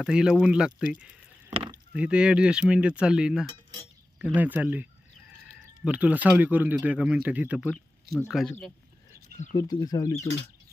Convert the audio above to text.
आता हिला ऊन लागतंय, इथे ॲडजस्टमेंटच चालली ना का नाही चालली? बरं, तुला सावली करून देतो एका मिनिटात इथं पण. मग काय करतो की सावली तुला.